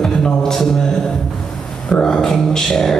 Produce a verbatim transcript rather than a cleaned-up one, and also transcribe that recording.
Penultimate rocking chair.